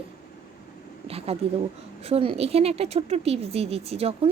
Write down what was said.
ঢাকা দিয়ে দেবো। শোন, এখানে একটা ছোট্ট টিপস দিয়ে দিচ্ছি, যখন।